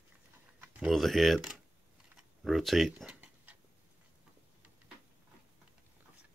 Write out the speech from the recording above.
Move the head, rotate.